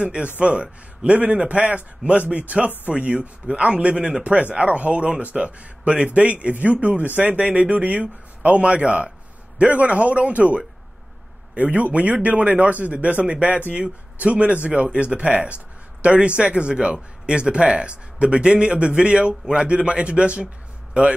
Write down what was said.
Is fun. Living in the past must be tough for you because I'm living in the present. I don't hold on to stuff. But if you do the same thing they do to you, oh my God, they're going to hold on to it. When you're dealing with a narcissist that does something bad to you, 2 minutes ago is the past. 30 seconds ago is the past. The beginning of the video, when I did my introduction,